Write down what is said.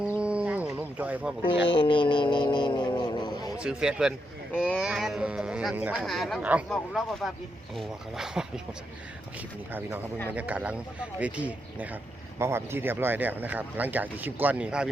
นมจอยพ่อบอก นี่นี่นี่นี่นี่นี่นี่นี่ โอ้ซื้อเฟซเพิ่น แม่น นะครับ เอา บอกเราก็ว่าบิน โอ้ว่าเขาเราเอาคลิปนี้พาพี่น้องครับเบิ่งบรรยากาศหลังเวทีนะครับ มาหอดเป็นที่เรียบร้อยแล้วนะครับ หลังจากที่คลิปก้อนนี้พาพี่